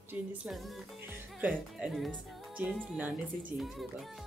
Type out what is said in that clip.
Changes लानी है। खैर एनीवेज, चेंज लाने से चेंज होगा।